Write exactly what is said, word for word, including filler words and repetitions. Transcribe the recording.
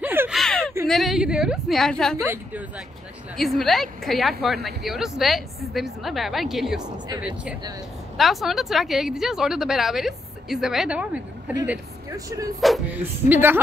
Nereye gidiyoruz Nihal Tahta? İzmir'e gidiyoruz arkadaşlar. İzmir'e kariyer fuarına gidiyoruz ve siz de bizimle beraber geliyorsunuz tabii ki. Evet. Daha sonra da Trakya'ya gideceğiz. Orada da beraberiz. İzlemeye devam edin. Hadi gidelim. Görüşürüz. Bir daha.